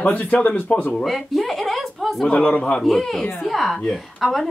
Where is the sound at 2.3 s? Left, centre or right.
Left.